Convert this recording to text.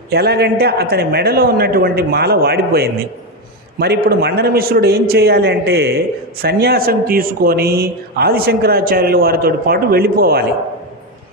ఎలాగంటే అతని మెడలో ఉన్నటువంటి మాల వాడిపోయింది. మరి ఇప్పుడు మండనమిశ్రుడు ఏం చేయాలి అంటే సన్యాసం తీసుకొని ఆదిశంకరాచార్యుల వారితో పాటు వెళ్ళిపోవాలి.